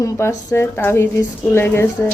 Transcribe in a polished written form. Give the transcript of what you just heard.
ঘুম পাচ্ছে, তাওহিদ স্কুলে গেছে।